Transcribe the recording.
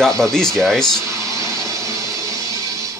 Shot by these guys.